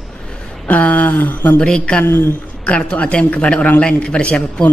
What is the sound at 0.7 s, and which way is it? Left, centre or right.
Speech, left.